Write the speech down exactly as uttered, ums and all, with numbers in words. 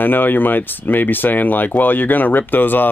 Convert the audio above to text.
I know you might maybe saying like, well, you're gonna rip those off.